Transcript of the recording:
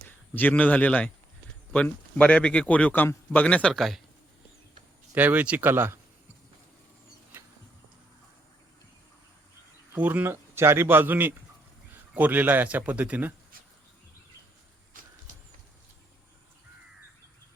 जीर्ण झालेलं आहे, पण बऱ्यापैकी कोरीव काम बघण्यासारखं आहे. त्यावेळची कला पूर्ण चारी बाजूनी कोरलेला आहे अशा पद्धतीनं.